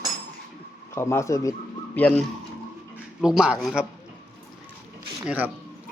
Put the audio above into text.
เข้ามา service เปลี่ยน ลูกหมากนะครับ นี่ครับ